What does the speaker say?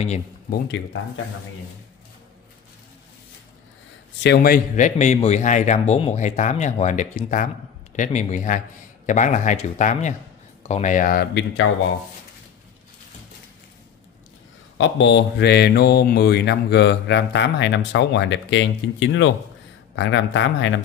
Nghìn, 4.850.000. Xiaomi Redmi 12 RAM 4 128 nha, ngoại hình đẹp 98. Redmi 12 giá bán là 2.800.000 nha. Con này pin trâu bò. Oppo Reno 10 5G RAM 8 256, ngoại hình đẹp keng 99 luôn. Bản RAM 8 256.